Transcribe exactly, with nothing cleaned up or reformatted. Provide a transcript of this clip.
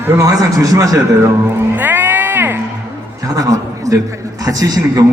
여러분 항상 조심하셔야 돼요. 네. 이렇게 하다가 이제 다치시는 경우.